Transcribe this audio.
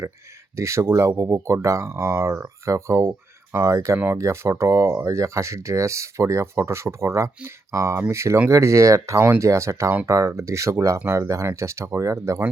দৃশ্যগুলা উপভোগ করা। আর কেউ কেউ এখানে গিয়া ফটো, এই যে খাসি ড্রেস পরিয়া ফটোশুট করা। আমি শিলংয়ের যে টাউন যে আছে, টাউনটার দৃশ্যগুলো আপনারা দেখানোর চেষ্টা করি। আর দেখুন।